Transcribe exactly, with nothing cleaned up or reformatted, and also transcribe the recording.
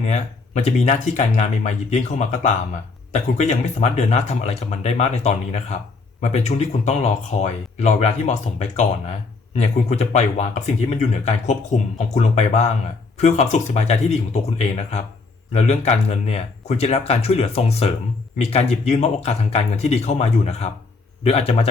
เนี้ยมันจะมีหน้าที่การงานใหม่ๆหยิบยื่นเข้ามาก็ตามอะแต่คุณก็ยังไม่สามารถเดินหน้าทำอะไรกับมันได้มากในตอนนี้นะครับมันเป็นช่วงที่คุณต้องรอคอย รอเวลาที่เหมาะสมไปก่อนนะเนี่ยคุณควรจะปล่อยวางกับสิ่งที่มันอยู่เหนือการควบคุมของคุณลงไปบ้างอะเพื่อความสุขสบายใจที่ดีของตัวคุณเองนะครับแล้วเรื่องการเงินเนี่ยคุณจะได้รับการช่วยเหลือส่งเสริม มีการหยิบยื่นมอบโอกาสทางการเงินที่ดีเข้ามาอยู่นะครับโดยอาจจะมา